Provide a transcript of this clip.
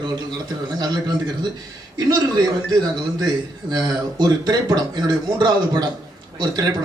அவர்கள் நடத்துகிறாங்க, அதில் கலந்துக்கிறது. இன்னொரு விதம் வந்து நாங்கள் வந்து ஒரு திரைப்படம், என்னுடைய மூன்றாவது படம் ஒரு திரைப்படம்.